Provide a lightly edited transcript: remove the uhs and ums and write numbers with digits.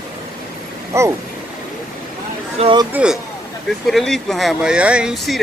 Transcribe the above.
Oh, it's all good. Just put a leaf behind my ear. I ain't even see that.